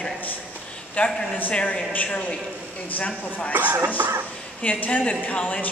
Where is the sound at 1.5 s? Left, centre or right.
Centre.